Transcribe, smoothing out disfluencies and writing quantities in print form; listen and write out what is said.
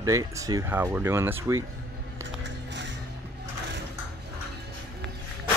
Update, see how we're doing this week.